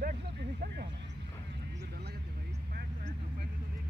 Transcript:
Position में होना।